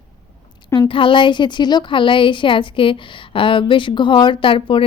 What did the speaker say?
খালা এসেছিল, খালা এসে আজকে বেশ ঘর তারপরে।